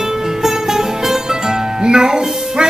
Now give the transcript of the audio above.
No.